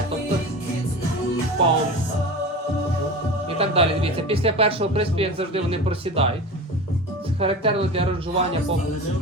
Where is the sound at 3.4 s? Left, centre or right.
Centre.